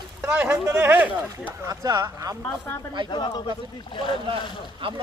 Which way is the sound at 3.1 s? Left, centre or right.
Left.